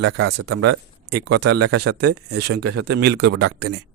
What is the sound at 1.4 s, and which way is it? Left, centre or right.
Speech, right.